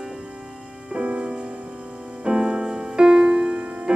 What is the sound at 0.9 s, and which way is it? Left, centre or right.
Music, right.